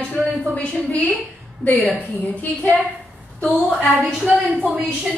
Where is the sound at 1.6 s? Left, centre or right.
Left.